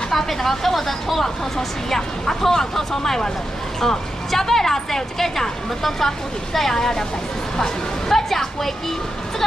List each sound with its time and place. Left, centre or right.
0.1 s a woman's voice: centre
1.9 s a woman's voice: centre